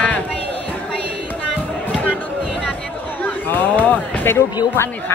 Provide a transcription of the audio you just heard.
ไปงานดนตรีงานเอ็นโอ อ๋อแต่ดูผิวพรรณนี่